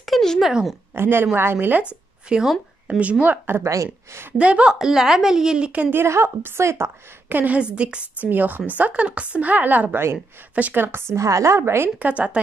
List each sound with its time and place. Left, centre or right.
0.0 s a sound: centre
0.4 s a woman's voice: centre
0.9 s a woman's voice: right
2.2 s speech: centre
3.6 s a woman's voice: right
4.4 s speech: right
4.7 s a woman's voice: centre
5.9 s a woman's voice: right
7.2 s a woman's voice: right
7.5 s speech: centre
8.3 s a woman's voice: right
10.8 s a woman's voice: right
11.1 s a woman's voice: right
12.0 s speech: right